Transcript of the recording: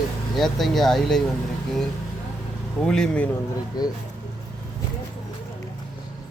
ஏத்தங்க அயிலை வந்திருக்கு. கூலி மீன் வந்திருக்கு.